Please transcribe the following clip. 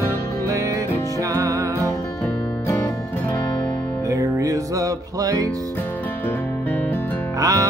let it shine. There is a place I